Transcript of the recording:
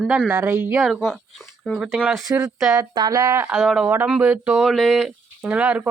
தான் நிறையா இருக்கும். இங்கே பார்த்தீங்களா, சிறுத்தை தலை, அதோட உடம்பு, தோல் இதெல்லாம் இருக்கும்.